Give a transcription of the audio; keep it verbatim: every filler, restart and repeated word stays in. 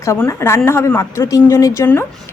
খাবো না। রান্না হবে মাত্র তিনজনের জন্য।